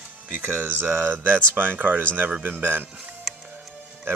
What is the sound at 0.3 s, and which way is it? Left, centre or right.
Speech, right.